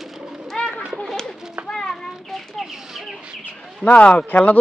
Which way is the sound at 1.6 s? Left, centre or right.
Centre.